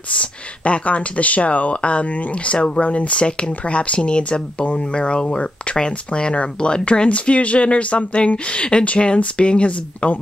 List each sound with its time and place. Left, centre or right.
0.1 s speech: left